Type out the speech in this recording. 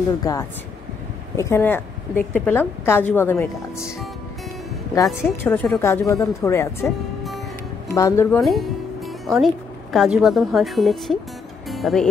গাছ। এখানে দেখতে পেলাম কাজু বাদামের গাছ। গাছে ছোট ছোট কাজু বাদাম ধরে আছে। বান্দরবনে অনেক কাজু বাদাম হয় শুনেছি, তবে।